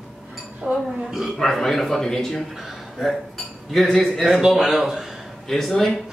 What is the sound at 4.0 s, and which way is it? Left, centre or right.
A man's voice, centre.